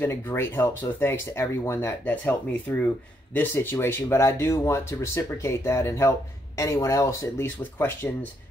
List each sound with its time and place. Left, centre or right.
0.0 s speech: left
2.0 s speech: left
3.7 s speech: left
7.4 s speech: left